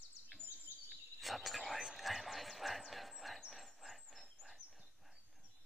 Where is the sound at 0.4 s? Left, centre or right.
Left.